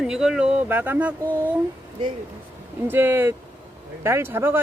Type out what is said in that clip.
이걸로 마감하고 내일 다시. 이제 날 잡아가.